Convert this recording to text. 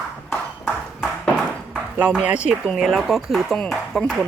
เรามีอาชีพตรงนี้แล้วก็คือต้องทน